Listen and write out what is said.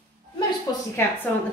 Most pussycats aren't the